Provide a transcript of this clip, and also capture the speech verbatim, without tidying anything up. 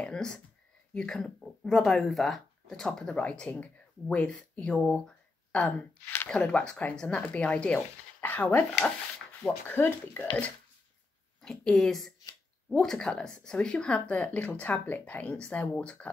You can rub over the top of the writing with your um, coloured wax crayons, and that would be ideal. However, what could be good is watercolours. So if you have the little tablet paints, they're watercolours.